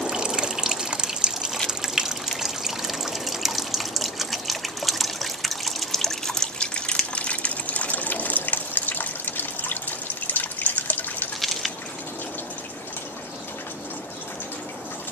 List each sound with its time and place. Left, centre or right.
0.0 s water: centre; by 11.2 s left